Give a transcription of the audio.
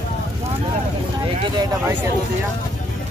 एक ही रेट है भाई, क्या तो दिया।